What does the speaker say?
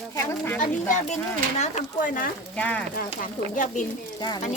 แพ็คละ อันนี้แยกบินให้หนูนะทำกล้วยนะ จ้า สามถุงแยกบิน จ้า อันนี้